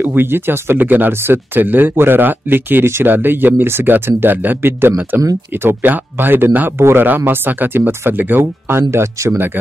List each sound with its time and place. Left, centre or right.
0.0 s speech: right
6.8 s speech: right
7.1 s speech: right